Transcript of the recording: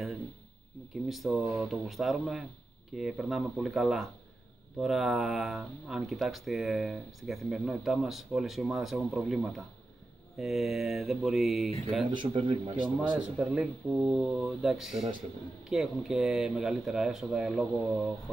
Και εμείς το γουστάρουμε και περνάμε πολύ καλά. Τώρα, αν κοιτάξετε στην καθημερινότητά μας, όλες οι ομάδες έχουν προβλήματα. Δεν μπορεί. Και ομάδες Super League, μάλιστα. Και ομάδες Super League που εντάξει, και έχουν και μεγαλύτερα έσοδα λόγω.